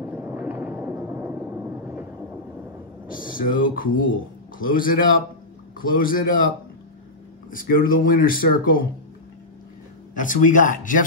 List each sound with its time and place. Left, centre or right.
0.0 s a sound: centre
3.1 s a man's voice: left
7.5 s speech: left
10.1 s speech: left